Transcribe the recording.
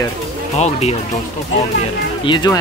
Hog dear दोस्तों, hog dear. ये जो है।